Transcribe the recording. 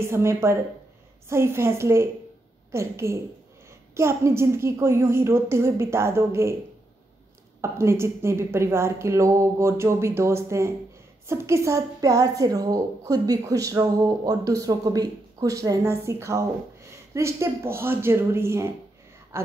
समय पर सही फैसले करके क्या अपनी ज़िंदगी को यूं ही रोते हुए बिता दोगे? अपने जितने भी परिवार के लोग और जो भी दोस्त हैं, सबके साथ प्यार से रहो, खुद भी खुश रहो और दूसरों को भी खुश रहना सिखाओ। रिश्ते बहुत ज़रूरी हैं।